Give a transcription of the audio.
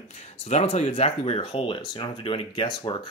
So that'll tell you exactly where your hole is. You don't have to do any guesswork.